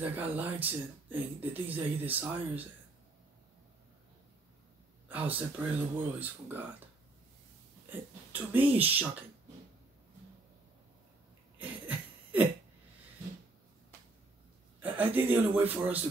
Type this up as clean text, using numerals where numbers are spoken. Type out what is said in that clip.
That God likes and the things that He desires, and how separated the world is from God. And to me, it's shocking. I think the only way for us to